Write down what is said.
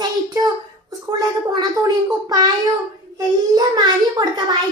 ലൈറ്റും സ്കൂളിലേക്ക് പോണ തുണിയും കുപ്പായവും എല്ലാം വാങ്ങി കൊടുക്ക.